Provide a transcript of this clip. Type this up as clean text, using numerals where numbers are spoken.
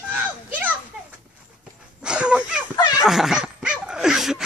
Get off!